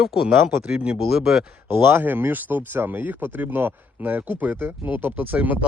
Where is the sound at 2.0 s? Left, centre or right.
Right.